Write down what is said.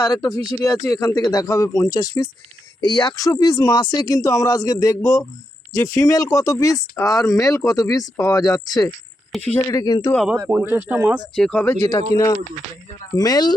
আরেকটা ফিশারি আছে, এখান থেকে দেখা হবে 50 পিস। এই 100 পিস মাছে কিন্তু আমরা আজকে দেখব যে ফিমেল কত পিস আর মেল কত পিস পাওয়া যাচ্ছে। এই ফিশারিতে কিন্তু আবার 50টা মাছ চেক হবে, যেটা কিনা মেল।